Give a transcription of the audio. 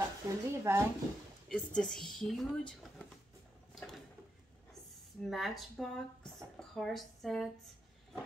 For Levi, it's this huge Matchbox car set.